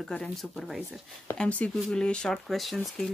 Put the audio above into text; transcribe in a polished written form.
Worker and supervisor. MCQ के लिए, short questions के।